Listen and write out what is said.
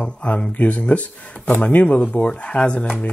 I'm using this, but my new motherboard has an